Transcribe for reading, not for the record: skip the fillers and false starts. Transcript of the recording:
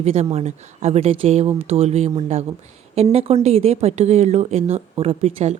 ജീവിതമാണ്. അവിടെ ജയവും തോൽവിയുമുണ്ടാകും. എന്നെക്കൊണ്ട് ഇതേ പറ്റുകയുള്ളൂ എന്ന് ഉറപ്പിച്ചാൽ.